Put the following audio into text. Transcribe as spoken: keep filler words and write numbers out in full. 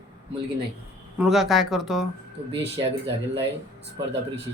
मुलगी नाही. मुलगा काय करतो? तो बी S C agri झालेला आहे, स्पर्धा परीक्षेची.